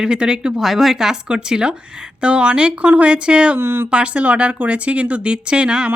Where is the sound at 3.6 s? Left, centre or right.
Right.